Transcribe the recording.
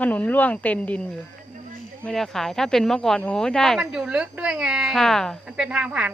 ขนุนร่วงเต็มดินอยู่ ไม่ได้ขาย ถ้าเป็นเมื่อก่อนโอ้โหได้ เพราะมันอยู่ลึกด้วยไง ค่ะ มันเป็นทางผ่าน